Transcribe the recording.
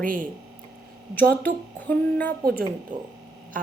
যতক্ষণ না পর্যন্ত।